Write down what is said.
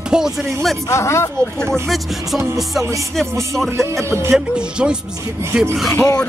Paws of their lips. Before poor Mitch, Tony was selling sniff. What started the epidemic, his joints was getting dipped. Hard.